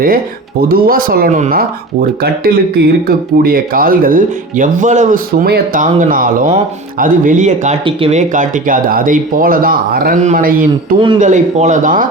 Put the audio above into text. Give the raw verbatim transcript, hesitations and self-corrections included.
பொதுவாக சொல்லணும்னா, ஒரு கட்டிலுக்கு இருக்கக்கூடிய கால்கள் எவ்வளவு சுமையை தாங்கினாலும் அது வெளியே காட்டிக்கவே காட்டிக்காது. அதை போல தான் அரண்மனையின் தூண்களை போல தான்.